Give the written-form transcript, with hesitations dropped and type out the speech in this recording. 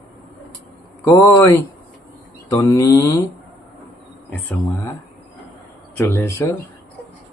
কই তন্নি, এসো মা, চলে এসো।